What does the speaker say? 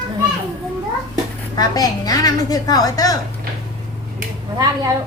ทาแป้งอย่างนั้นนะมันถือเข้าไอ้เตอร์ มาทาเดียว